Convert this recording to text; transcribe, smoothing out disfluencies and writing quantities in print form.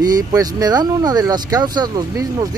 Y pues me dan una de las causas los mismos.